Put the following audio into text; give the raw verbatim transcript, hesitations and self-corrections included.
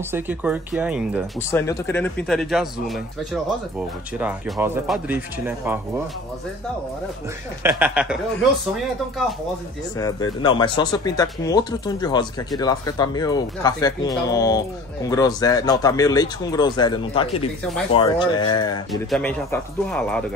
Não sei que cor que é ainda. O Sunny eu tô querendo pintar ele de azul, né? Você vai tirar o rosa? Vou, vou tirar. Porque rosa é pra drift, né? Pra rua. Rosa é da hora, poxa. O meu sonho é ter um carro rosa inteiro. Você é doido. Não, mas só se eu pintar com outro tom de rosa, que aquele lá fica tá meio não, café com, um... com groselha. Não, tá meio leite com groselha, não tá aquele é, tem que ser mais forte. forte. É. E ele também já tá tudo ralado,